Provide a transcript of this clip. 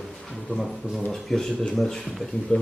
Bo to na pewno nasz pierwszy też mecz w takim pełnym.